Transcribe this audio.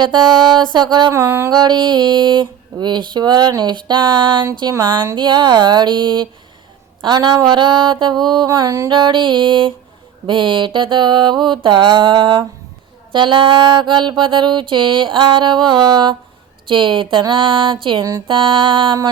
सकळ मंगळी विश्वनिष्ठांची मांदियाळी अनवरत भूमंडळी भेटत भूता. चला कल्पतरूचे आरव चेतना चिंता.